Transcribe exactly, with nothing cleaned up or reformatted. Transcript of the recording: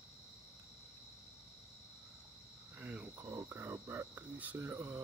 I ain't gonna call Kyle back because he said, uh,